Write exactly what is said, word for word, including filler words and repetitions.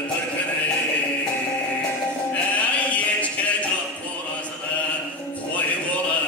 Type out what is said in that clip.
Echki yo'q qo'rasida qo'y.